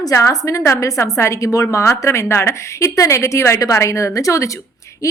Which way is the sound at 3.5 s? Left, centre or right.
Left.